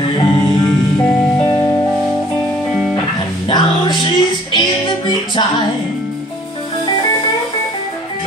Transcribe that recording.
And now she's in the big time.